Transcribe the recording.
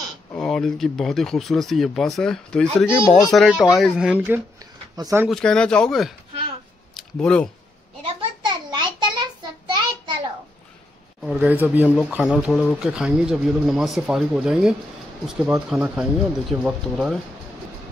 और इनकी बहुत ही खूबसूरत सी ये बस है। तो इस तरीके के बहुत सारे टॉयज़ हैं इनके। हसन कुछ कहना चाहोगे? हाँ। बोलो। मेरा लाइक करो, सब्सक्राइब करो। और गाइस अभी हम लोग खाना थोड़ा रुक के खाएंगे, जब ये लोग नमाज से फारिग हो जाएंगे उसके बाद खाना खाएंगे। और देखिए वक्त हो रहा है।